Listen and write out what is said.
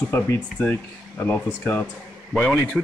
Super Beatstick. I love this card. Why only 2